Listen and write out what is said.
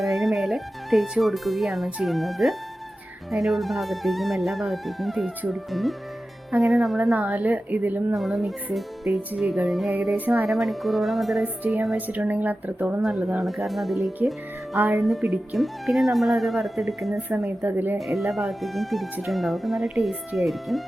അതിന് മേലെ തേച്ച് കൊടുക്കുകയാണ് ചെയ്യുന്നത്. അതിന്റെ ഉൾഭാഗത്തേക്കും എല്ലാ ഭാഗത്തേക്കും തേച്ച് കൊടുക്കുന്നു. അങ്ങനെ നമ്മൾ 4 ഇതിലും നമ്മൾ മിക്സ് തേച്ച് കഴിഞ്ഞു. ഏകദേശം അരമണിക്കൂറോളം അത് റെസ്റ്റ് ചെയ്യാൻ വെച്ചിട്ടുണ്ടെങ്കിൽ അത്രത്തോളം നല്ലതാണ്. കാരണം അതിലേക്ക് ആഴ്ന്ന് പിടിക്കും. പിന്നെ നമ്മളത് വറുത്തെടുക്കുന്ന സമയത്ത് അതിൽ എല്ലാ ഭാഗത്തേക്കും പിടിച്ചിട്ടുണ്ടാവും. അപ്പോൾ നല്ല ടേസ്റ്റി ആയിരിക്കും.